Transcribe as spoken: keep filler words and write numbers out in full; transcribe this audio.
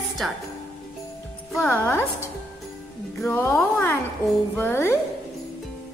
Start. First, draw an oval.